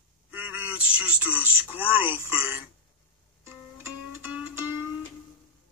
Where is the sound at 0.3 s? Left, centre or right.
Right.